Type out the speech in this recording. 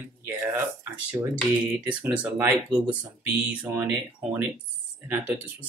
Yep, I sure did. This one is a light blue with some bees on it, hornets. And I thought this was